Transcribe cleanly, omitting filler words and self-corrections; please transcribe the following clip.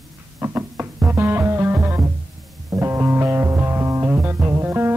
(no speech)